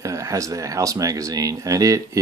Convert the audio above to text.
has their house magazine, and it